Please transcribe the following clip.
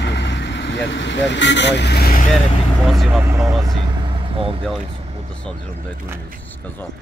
Jer veliki broj teretnih vozila prolazi ovom deonicom puta s obzirom da je tu industrijska zona.